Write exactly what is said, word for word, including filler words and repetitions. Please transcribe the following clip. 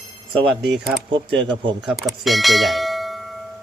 สวัสดีครับ พบเจอกับผมครับกับเซียนตัวใหญ่